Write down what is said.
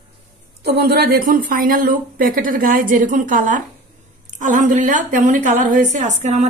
তো বন্ধুরা দেখুন ফাইনাল লুক, প্যাকেটের গায়ে যেরকম কালার আলহামদুলিল্লাহ তেমনই কালার হয়েছে আজকের আমার।